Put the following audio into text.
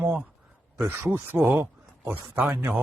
Пишу свого останнього.